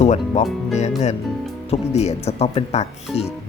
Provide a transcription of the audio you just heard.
ส่วนบล็อกเนื้อเงินทุกเหรียญจะต้องเป็นปากขีด